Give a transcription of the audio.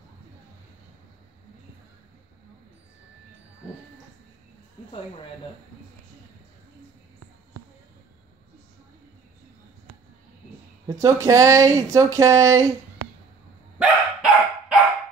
I'm telling Miranda. It's okay. It's okay.